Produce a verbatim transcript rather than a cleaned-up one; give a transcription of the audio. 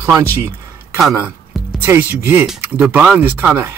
Crunchy kind of taste you get. The bun is kind of